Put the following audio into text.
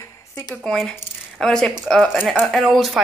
Thicker coin. I'm gonna say an old 5.